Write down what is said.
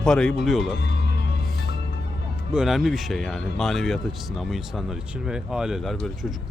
Parayı buluyorlar. Bu önemli bir şey yani maneviyat açısından bu insanlar için ve aileler böyle çocuk.